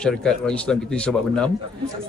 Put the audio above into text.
Masyarakat orang Islam kita di Sabak Bernam.